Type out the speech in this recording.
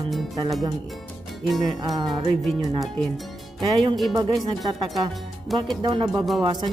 Talagang revenue natin. Kaya yung iba guys nagtataka, bakit daw nababawasan?